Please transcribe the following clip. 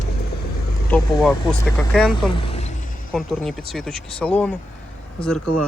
Топова акустика Kenton, контурні підсвіточки салону, зеркала.